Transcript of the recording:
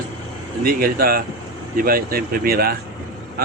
Hindi ganito ah. Di ba ito yung primera?